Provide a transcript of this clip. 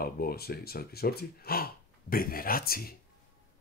Bost, sei, zazpi, zortzi. Oh, 9!